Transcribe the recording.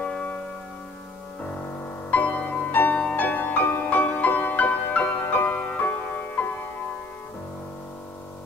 (no speech)